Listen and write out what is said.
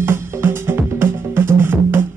(no speech)